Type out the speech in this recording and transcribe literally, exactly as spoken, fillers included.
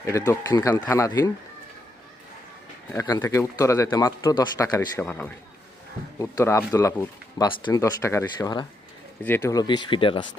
এটা দক্ষিণখান থানাধীন। এখান থেকে উত্তরা যেতে মাত্র দশ টাকা রিক্সা ভাড়া লাগে। উত্তরা আবদুল্লাপুর বাস স্ট্যান্ড দশ টাকা রিক্সা ভাড়া। এই যে এটা হলো বিশ ফিটের রাস্তা।